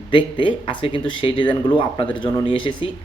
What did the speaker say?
দেখতে, আজকে কিন্তু সেই ডিজাইনগুলো আপনাদের জন্য নিয়ে এসেছি।